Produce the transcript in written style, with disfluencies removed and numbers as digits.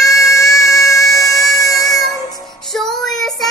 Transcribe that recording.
Show yourself.